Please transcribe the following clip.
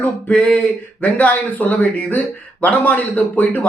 பே வெங்காயம்னு சொல்ல வேண்டியது வட மாநிலத்துக்கு போயிட்டு.